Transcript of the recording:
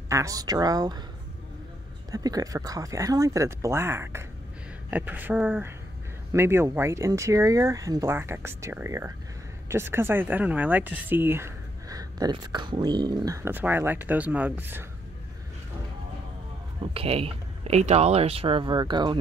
Astro. That'd be great for coffee. I don't like that it's black. I prefer maybe a white interior and black exterior. Just because I don't know, I like to see that it's clean. That's why I liked those mugs. Okay, $8 for a Virgo.